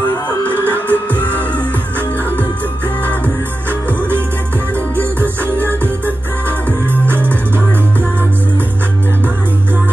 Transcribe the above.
From the north to Cali, London to Paris, 우리가 가는 그곳이 어디든 party. 나 머리까지, 나 머리까지.